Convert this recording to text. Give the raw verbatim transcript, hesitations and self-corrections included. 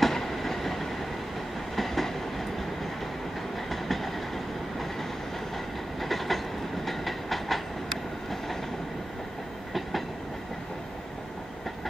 (no speech)